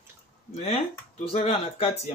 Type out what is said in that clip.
Mais toza kaka na kati ya.